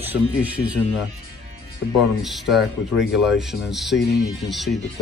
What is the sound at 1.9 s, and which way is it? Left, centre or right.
Speech, centre.